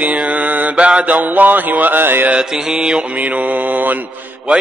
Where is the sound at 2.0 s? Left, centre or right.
Right.